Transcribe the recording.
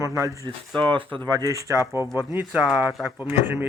Można liczyć 100, 120 po obwodnica, tak po mniejszym.